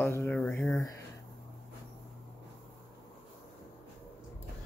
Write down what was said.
Closet over here.